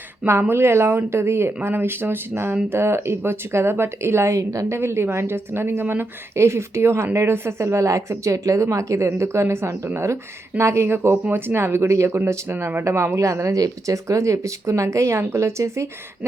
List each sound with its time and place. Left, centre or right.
0.3 s speech: right